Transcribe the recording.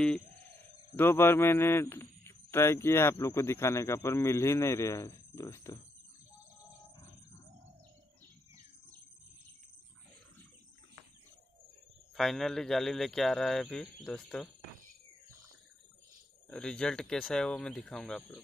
दो बार मैंने ट्राई किया आप लोग को दिखाने का, पर मिल ही नहीं रहा है दोस्तों। फाइनली जाली लेके आ रहा है अभी दोस्तों। रिजल्ट कैसा है वो मैं दिखाऊंगा आप लोग।